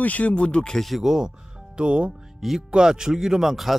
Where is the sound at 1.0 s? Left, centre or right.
Centre.